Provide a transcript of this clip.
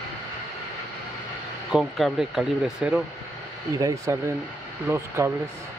Con cable calibre 0, y de ahí salen los cables.